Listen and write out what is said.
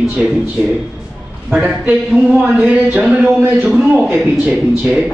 पीछे पीछे। भटकते क्यों हो अंधेरे जंगलों में जुगनुओं के पीछे पीछे।